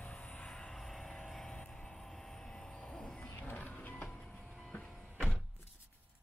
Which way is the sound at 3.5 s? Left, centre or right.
Left.